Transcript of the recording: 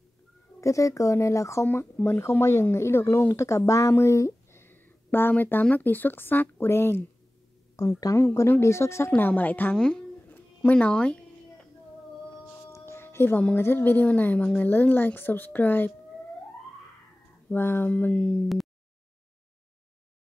Cái thế cờ này là không, mình không bao giờ nghĩ được luôn. Tất cả 30 38 nước đi xuất sắc của đen. Còn trắng không có nước đi xuất sắc nào mà lại thắng. Mới nói. Hy vọng mọi người thích video này, mọi người nhớ like, subscribe. Và mình.